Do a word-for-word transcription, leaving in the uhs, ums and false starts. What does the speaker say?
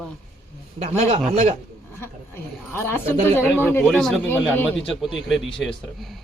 అంటే అన్నగా అన్నగా ఆ రాష్ట్రంతో జగన్మోహన్ రెడ్డితో పోలీసులు మిమ్మల్ని మనకేంటి? అనుమతించకపోతే ఇక్కడే తీసేస్తారు.